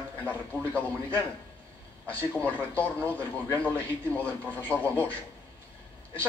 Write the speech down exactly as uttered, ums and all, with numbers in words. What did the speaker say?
En la República Dominicana, así como el retorno del gobierno legítimo del profesor Juan Bosch. Esa